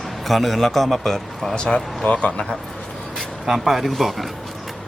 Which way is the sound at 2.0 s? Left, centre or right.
Left.